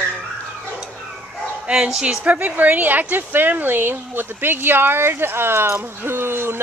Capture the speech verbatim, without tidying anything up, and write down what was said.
And she's perfect for any active family with a big yard, um, who